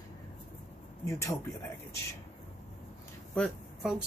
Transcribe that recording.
Utopia package. But folks,